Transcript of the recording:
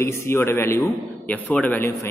சியோட value எஃப்போட value.